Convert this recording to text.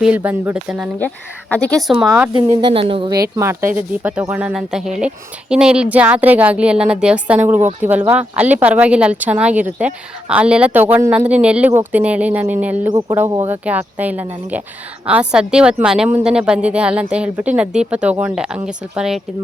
Feel ಬಂದುಬಿಡುತ್ತೆ ನನಗೆ. ಅದಕ್ಕೆ ಸುಮಾರು ದಿನದಿಂದ ನಾನು ವೇಟ್ ಮಾಡ್ತಾಯಿದ್ದೆ ದೀಪ ತೊಗೊಳೋಣ ಅಂತ ಹೇಳಿ. ಇನ್ನು ಇಲ್ಲಿ ಜಾತ್ರೆಗಾಗಲಿ ಎಲ್ಲ ದೇವಸ್ಥಾನಗಳ್ಗೆ ಹೋಗ್ತೀವಲ್ವ, ಅಲ್ಲಿ ಪರವಾಗಿಲ್ಲ, ಅಲ್ಲಿ ಚೆನ್ನಾಗಿರುತ್ತೆ. ಅಲ್ಲೆಲ್ಲ ತೊಗೊಂಡು ಅಂದ್ರೆ ಇನ್ನು ಎಲ್ಲಿಗೆ ಹೋಗ್ತೀನಿ ಹೇಳಿ? ನಾನು ಇನ್ನು ಎಲ್ಲಿಗೂ ಕೂಡ ಹೋಗೋಕ್ಕೆ ಆಗ್ತಾಯಿಲ್ಲ ನನಗೆ. ಸದ್ಯ ಇವತ್ತು ಮನೆ ಮುಂದೆನೇ ಬಂದಿದೆ ಅಲ್ಲ ಅಂತ ಹೇಳ್ಬಿಟ್ಟು ನಾನು ದೀಪ ತೊಗೊಂಡೆ. ಹಂಗೆ ಸ್ವಲ್ಪ ರೇಟ್ ಇದು.